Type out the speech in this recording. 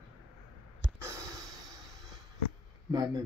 Mamma.